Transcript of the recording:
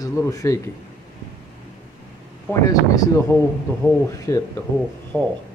It's a little shaky. Point is, you can see the whole ship, the whole hull.